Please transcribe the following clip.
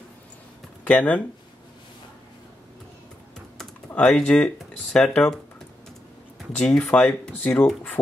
Canon IJ setup G504.